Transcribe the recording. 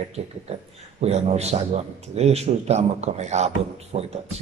Értékeket olyan országban, mint az Egyesült Államok, amely háborút folytat.